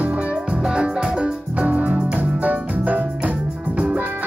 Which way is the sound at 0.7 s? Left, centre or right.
Centre.